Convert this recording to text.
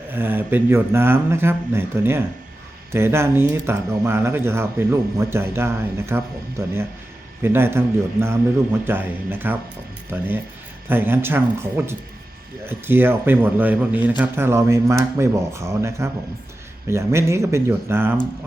เป็นหยดน้ำนะครับในตัวเนี้ย แต่ด้านนี้ตัดออกมาแล้วก็จะทำเป็นรูปหัวใจได้นะครับผมตัวนี้เป็นได้ทั้งหยดน้ำและรูปหัวใจนะครับผมตัวนี้ถ้าอย่างนั้นช่างเขาก็จะ เจียออกไปหมดเลยพวกนี้นะครับ ถ้าเราไม่ mark ไม่บอกเขานะครับผม อย่างเม็ดนี้ก็เป็นหยดน้ำ